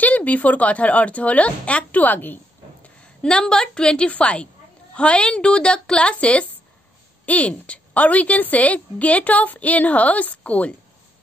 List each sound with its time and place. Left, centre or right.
0.0 s speech: left
3.2 s a woman's voice: centre